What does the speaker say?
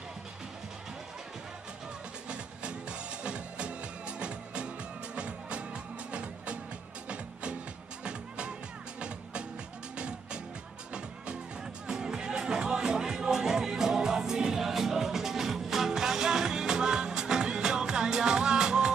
Calle arriba y yo calle abajo.